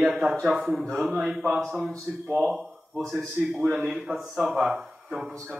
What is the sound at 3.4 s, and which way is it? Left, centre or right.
Speech, centre.